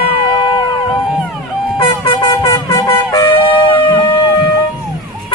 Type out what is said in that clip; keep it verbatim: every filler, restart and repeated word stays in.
(no speech)